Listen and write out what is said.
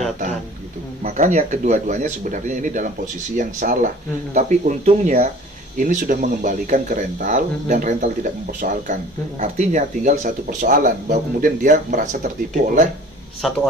Gitu. Makanya kedua-duanya sebenarnya ini dalam posisi yang salah. Tapi untungnya ini sudah mengembalikan ke rental dan rental tidak mempersoalkan. Artinya tinggal satu persoalan bahwa kemudian dia merasa tertipu oleh satu.